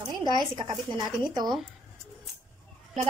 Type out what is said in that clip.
Ngayon guys, ikakabit na natin ito.